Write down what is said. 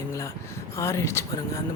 இல்லைங்களா, ஆறிடுச்சு பாருங்கள். அந்த.